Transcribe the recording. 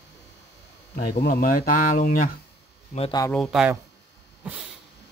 Này cũng là Meta luôn nha, Meta Blue Tail.